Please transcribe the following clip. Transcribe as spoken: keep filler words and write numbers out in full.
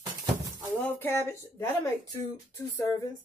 I love cabbage. That'll make two, two servings.